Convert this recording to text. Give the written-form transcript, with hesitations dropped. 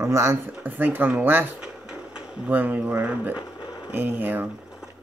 I think on the last one we were, but anyhow.